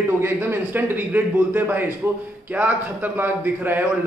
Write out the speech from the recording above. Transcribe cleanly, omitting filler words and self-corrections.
हो गया, एकदम इंस्टेंट रिग्रेट बोलते हैं भाई इसको। क्या खतरनाक दिख रहा है। और।